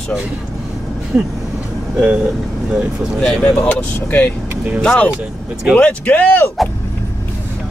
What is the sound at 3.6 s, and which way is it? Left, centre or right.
Speech, left.